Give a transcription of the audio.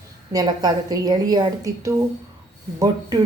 ನೆಲಕ್ಕೆ ಅದಕ್ಕೆ ಎಳಿಯಾಡ್ತಿತ್ತು, ಬಟ್ಟು.